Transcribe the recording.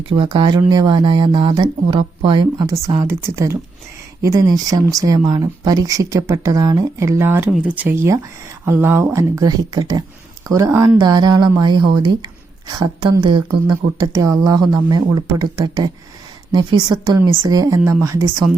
കാരുണ്യവാനായ നാഥൻ ഉറപ്പായും അത് സാധിച്ചു തരും. ഇത് നിസ്സംശയമാണ്, പരീക്ഷിക്കപ്പെട്ടതാണ്. എല്ലാവരും ഇത് ചെയ്യുക. അള്ളാഹു അനുഗ്രഹിക്കട്ടെ. ഖുർആൻ ധാരാളമായി ഓതി ഖത്തം തീർക്കുന്ന കൂട്ടത്തിൽ അള്ളാഹു നമ്മെ ഉൾപ്പെടുത്തട്ടെ. നഫീസത്തുൽ മിസ്രിയ എന്ന മഹദി.